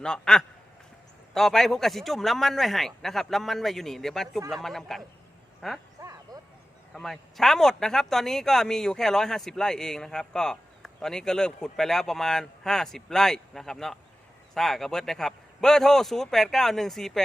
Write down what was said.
เนาะอ่ะ ต่อไปผมกสิจุ่มลำมันไว้ให้นะครับลำมันไว้อยู่นี่เดี๋ยวมาจุ่มลำมันนำกัน ฮะ ทำไมช้าหมดนะครับ ตอนนี้ก็มีอยู่แค่150ไร่เองนะครับ ก็ตอนนี้ก็เริ่มขุดไปแล้วประมาณ 50 ไร่นะครับเนาะ ซ่ากระเบิดนะครับ เบอร์โทร 089148